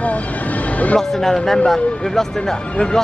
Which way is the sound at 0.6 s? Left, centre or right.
Left.